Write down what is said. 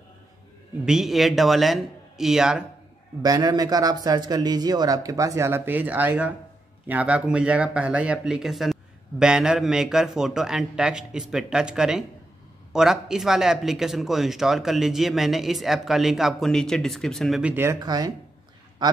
BANNER banner maker आप search कर लीजिए और आपके पास ये वाला पेज आएगा। यहाँ पे आपको मिल जाएगा पहला ही application banner maker photo and text, इस पर टच करें और आप इस वाले एप्लीकेशन को इंस्टॉल कर लीजिए। मैंने इस ऐप का लिंक आपको नीचे डिस्क्रिप्शन में भी दे रखा है। आप।